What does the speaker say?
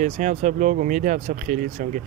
कैसे हैं आप सब लोग? उम्मीद है आप सब खैरियत से होंगे।